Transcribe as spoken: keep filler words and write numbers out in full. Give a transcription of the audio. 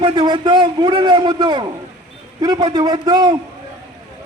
తిరుపతి వద్దు, గూడూరే ముద్దు. తిరుపతి వద్దు.